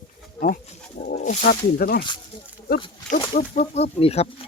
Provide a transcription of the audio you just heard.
เอา โอ้ ภาพปิ่นซะเนาะ อึ๊บ อึ๊บ อึ๊บ อึ๊บ อึ๊บ นี่ครับ